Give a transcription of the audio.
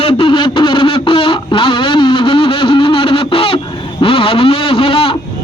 ಎಷ್ಟು ಬರಬೇಕು, ನಾವು ಏನು ಯೋಜನೆ ಘೋಷಣೆ ಮಾಡಬೇಕು? ನೀವು 17 ಸಲ.